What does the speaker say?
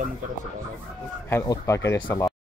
Hän ottaa kädessä.